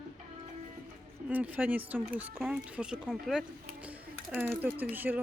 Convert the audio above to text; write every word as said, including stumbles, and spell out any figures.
Fajnie z tą bluzką, tworzy komplet. Do tych zielonych.